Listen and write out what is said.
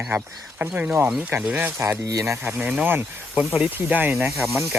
นะครับคันพ่อพี่น้องมีการดูแลรักษาดีนะครับแน่นอนผลผลิตที่ได้นะครับ มันก็